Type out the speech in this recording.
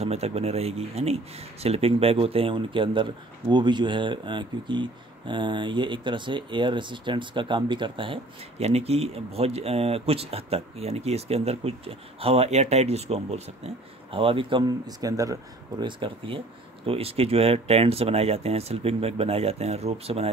समय तक बने रहेगी, है नहीं। स्लीपिंग बैग होते हैं उनके अंदर, वो भी जो है क्योंकि ये एक तरह से एयर रेसिस्टेंस का काम भी करता है, यानी कि बहुत कुछ हद तक, यानी कि इसके अंदर कुछ हवा, एयर टाइट जिसको हम बोल सकते हैं, हवा भी कम इसके अंदर प्रवेश करती है। तो इसके जो है टेंट्स बनाए जाते हैं, स्लीपिंग बैग बनाए जाते हैं, रोप से बनाए।